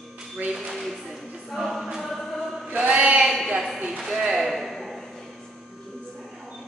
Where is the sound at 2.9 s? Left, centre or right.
Right.